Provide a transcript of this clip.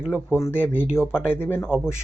Phone দিয়ে video পাঠিয়ে দেবেন অবশ্যই।